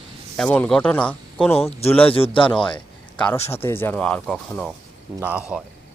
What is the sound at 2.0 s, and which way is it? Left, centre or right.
Speech, left.